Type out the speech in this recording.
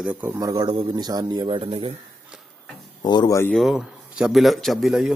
देखो मरगाड़ों पे भी निशान नहीं है बैठने के। और भाइयों चाबी लाइयो।